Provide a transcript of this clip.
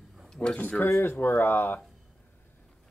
Were just couriers were.